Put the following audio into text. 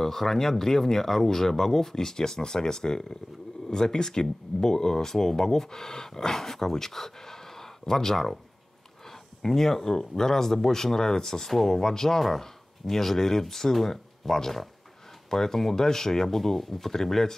Хранят древнее оружие богов, естественно, в советской записке слово «богов» в кавычках, ваджару. Мне гораздо больше нравится слово «ваджара», нежели редуцивы «ваджра». Поэтому дальше я буду употреблять.